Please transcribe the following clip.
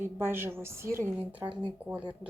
Бежево-сірий нейтральний колір.